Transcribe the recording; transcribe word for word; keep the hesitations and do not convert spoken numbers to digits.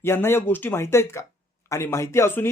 यांना या गोष्टी माहीत आहेत का? आणि माहिती असूनही.